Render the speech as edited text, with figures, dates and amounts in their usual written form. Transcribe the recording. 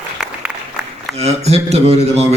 Hep de böyle devam.